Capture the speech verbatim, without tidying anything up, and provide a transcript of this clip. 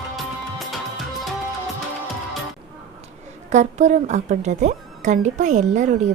கற்பூரம் அப்படின்றது கண்டிப்பாக எல்லாருடைய.